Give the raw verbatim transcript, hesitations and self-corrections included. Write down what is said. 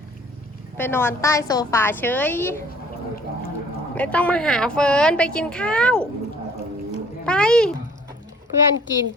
ไปนอนใต้โซฟาเฉย ไม่ต้องมาหาเฟิร์นไปกินข้าว ไป เพื่อนกิน